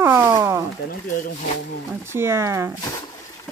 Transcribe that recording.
Chia.